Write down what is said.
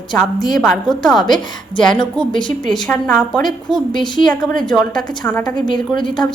চাপ দিয়ে বার করতে হবে, যেন খুব বেশি প্রেশার না পড়ে। খুব বেশি একেবারে জলটাকে ছানাটাকে বের করে দিতে হবে।